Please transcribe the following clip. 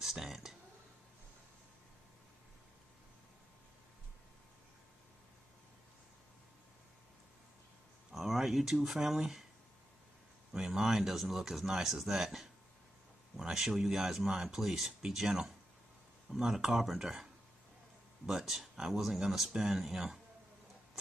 Stand. Alright, YouTube family. I mean, mine doesn't look as nice as that. When I show you guys mine, please be gentle. I'm not a carpenter, but I wasn't going to spend, you know,